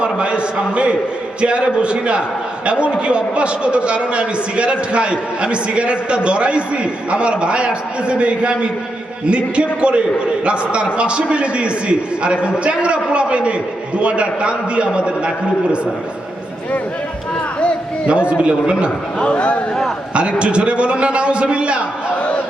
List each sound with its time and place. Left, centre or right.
0.0 s a man's voice: right
18.1 s a man's voice: right
19.2 s speech: left
20.4 s a man's voice: right